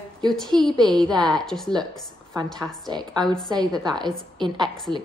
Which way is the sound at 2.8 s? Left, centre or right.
Centre.